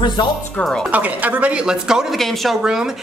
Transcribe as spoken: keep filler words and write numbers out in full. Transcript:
Results girl. Okay, everybody, let's go to the game show room.